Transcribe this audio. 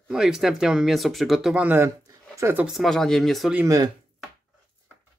No i wstępnie mamy mięso przygotowane. Przed obsmażaniem nie solimy.